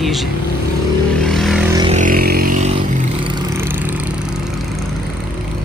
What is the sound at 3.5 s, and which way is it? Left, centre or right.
Vehicle, centre.